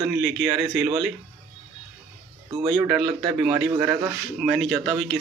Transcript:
नहीं लेके आ रहे सेल वाले, तो भाई अब डर लगता है बीमारी वगैरह का। मैं नहीं चाहता भाई।